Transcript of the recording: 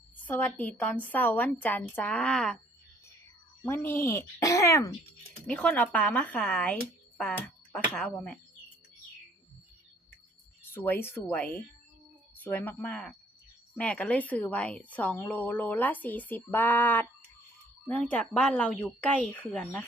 สวัสดีตอนเช้าวันจันทร์จ้า มื้อนี้ มีคนเอาปลามาขาย ปลาขาวบ่แม่ สวยสวย สวยมากๆ แม่ก็เลยซื้อไว้ 2 โล โลละ 40 บาท เนื่องจากบ้านเราอยู่ใกล้เขื่อนนะ